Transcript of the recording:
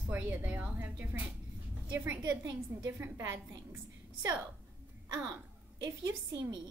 For you, they all have different good things and different bad things. So, if you see me